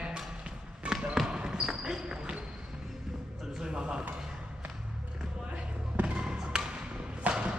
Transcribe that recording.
盡衰翻翻。